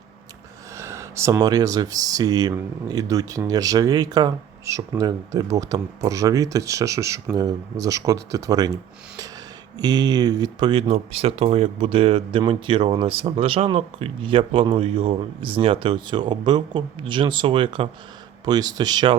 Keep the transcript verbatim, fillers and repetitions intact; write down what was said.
Саморези всі йдуть нержавейка, щоб не дай Бог там поржавіти, чи ще щось, щоб не зашкодити тварині. І відповідно після того, як буде демонтовано сам лежанок, я планую його зняти, оцю оббивку джинсову, яка поістощала.